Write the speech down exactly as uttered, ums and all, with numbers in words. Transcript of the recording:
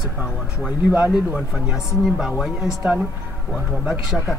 C'est pas watu waili wale do wanfanyia sinyi mba wai installer, watu wabakisha.